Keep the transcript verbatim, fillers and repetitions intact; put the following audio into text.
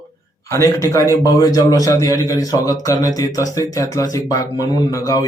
अनेक ठिकाणी भव्य जल्लोषात या ठिकाणी स्वागत करण्यात येत असते. त्यातलाच एक भाग म्हणून नगाव.